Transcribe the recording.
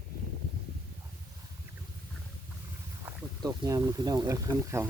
ฝนตกยามนี้พี่น้องเอ้ย ห้ำข้าว